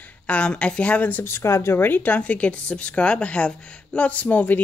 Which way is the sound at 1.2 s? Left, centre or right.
Left.